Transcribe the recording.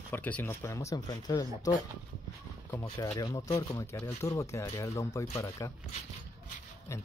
Porque si nos ponemos enfrente del motor, como quedaría el motor, como quedaría el turbo, quedaría el downpipe para acá.